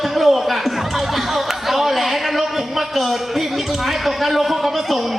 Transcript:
ทั้งโลกอ่ะ ตอแหลนรกถึงมาเกิดพี่มีท้ายตกนรกเขาก็มาส่ง